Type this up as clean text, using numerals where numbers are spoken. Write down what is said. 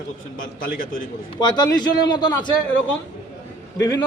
করছেন বা তালিকা তৈরি করেছেন? 45 জনের মতন আছে এরকম বিভিন্ন।